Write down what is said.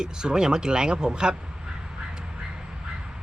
สุดว่าอย่างมากิ๋นแลงครับผมครับ